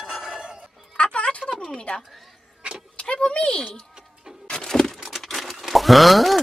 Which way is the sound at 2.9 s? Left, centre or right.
Left.